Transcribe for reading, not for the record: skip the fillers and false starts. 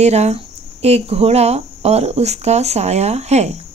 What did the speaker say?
एक घोड़ा और उसका साया है।